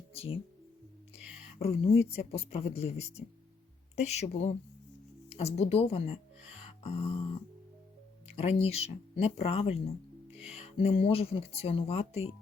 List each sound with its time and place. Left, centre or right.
1.5 s speech: left
6.4 s music: left
8.4 s speech: left